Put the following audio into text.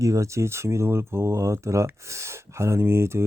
같이 치밀음을 보았더라. 하나님이.